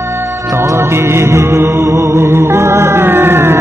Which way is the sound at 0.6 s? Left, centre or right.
Right.